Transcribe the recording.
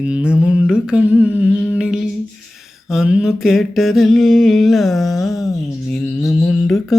ഇന്നുമുണ്ട് കണ്ണിൽ, അന്നു കേട്ടതെല്ലാം ഇന്നുമുണ്ട്.